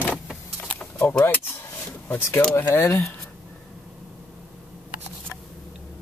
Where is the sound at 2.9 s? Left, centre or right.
Left.